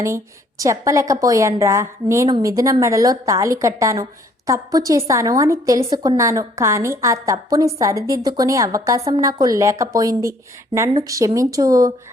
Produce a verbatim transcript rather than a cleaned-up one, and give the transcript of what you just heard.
అని చెప్పలేకపోయాన్రా. నేను మిథున మెడలో తాళి కట్టాను, తప్పు చేశాను అని తెలుసుకున్నాను. కానీ ఆ తప్పుని సరిదిద్దుకునే అవకాశం నాకు లేకపోయింది. నన్ను క్షమించు.